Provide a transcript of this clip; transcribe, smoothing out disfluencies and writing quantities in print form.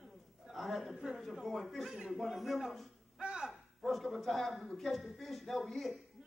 I had the privilege of going fishing with one of the members. First couple of times we would catch the fish, and that would be it.